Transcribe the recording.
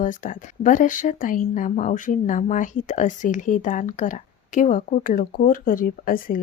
असतात. बऱ्याचशा ताईंना, मावशींना माहीत असेल हे दान करा किंवा कुठलं गोरगरीब असेल.